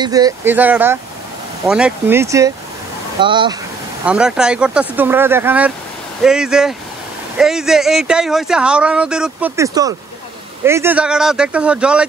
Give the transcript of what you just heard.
এই যে এই জায়গাটা অনেক নিচে, আমরা ট্রাই করতেছি তোমরা দেখানোর। এই যে এইটাই হয়েছে হাওড়া নদীর উৎপত্তি স্থল। এই যে জায়গাটা দেখতেছো জল।